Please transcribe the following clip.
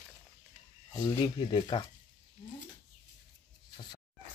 हल्दी भी देखा।